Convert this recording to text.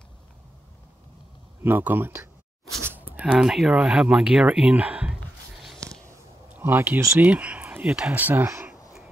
No comment. And here I have my gear in. Like you see, it has a